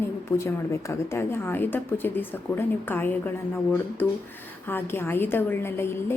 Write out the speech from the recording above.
ನೀವು ಪೂಜೆ ಮಾಡಬೇಕಾಗುತ್ತೆ. ಹಾಗೆ ಆಯುಧ ಪೂಜೆ ದಿವಸ ಕೂಡ ನೀವು ಕಾಯಿಗಳನ್ನು ಒಡೆದು ಹಾಗೆ ಆಯುಧಗಳನ್ನೆಲ್ಲ ಇಲ್ಲೇ.